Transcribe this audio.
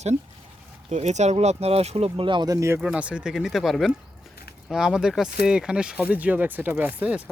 তো এই চারাগুলো আপনারা সুলভ মূল্যে আমাদের নিয়োগ্রো নার্সারি থেকে নিতে পারবেন। আমাদের কাছে এখানে সবই জিও ব্যাগ সেটআপে আছে।